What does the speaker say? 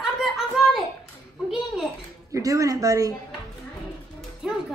I got it. I'm getting it. You're doing it, buddy.